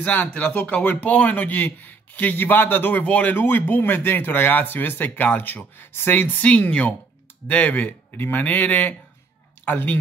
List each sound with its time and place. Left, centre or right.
0.0 s speech: left